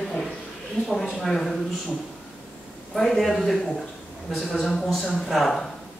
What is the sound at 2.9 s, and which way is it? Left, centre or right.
A man's voice, centre.